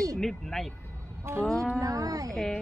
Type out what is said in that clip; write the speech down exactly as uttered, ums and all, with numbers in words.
Need knife. Oh, Ah, okay.